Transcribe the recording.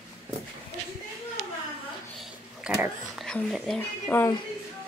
Got our helmet there.